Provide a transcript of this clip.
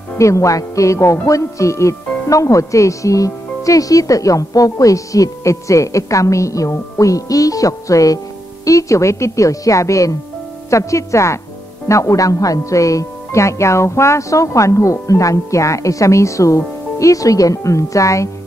另外加1/5，拢予祭司。祭司著用补过失的祭的公绵羊为伊赎罪，伊就欲得著赦免。17节，若有人犯罪，行耶和华所吩咐毋通行的啥物事，伊虽然毋知。